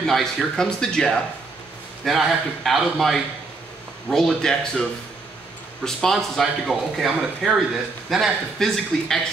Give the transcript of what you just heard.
Here comes the jab. Then I have to, out of my Rolodex of responses, I have to go, okay, I'm going to parry this. Then I have to physically